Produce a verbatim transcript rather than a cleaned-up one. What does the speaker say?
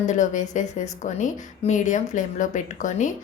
అందులో వేసేసేసుకొని మీడియం ఫ్లేమ్లో పెట్టుకొని.